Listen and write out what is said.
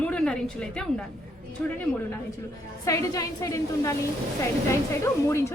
3.5 ఇంచులు అయితే ఉండాలి. చూడండి, 3.5 ఇంచులు. Side joint side ఎంత ఉండాలి? Side joint side 3 ఇంచులు.